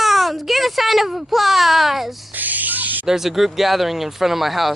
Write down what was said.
Give a sign of applause. There's a group gathering in front of my house.